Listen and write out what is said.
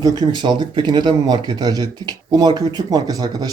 Dökümix aldık. Peki neden bu markayı tercih ettik? Bu marka bir Türk markası arkadaşlar.